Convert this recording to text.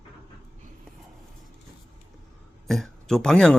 예, 저 방향은.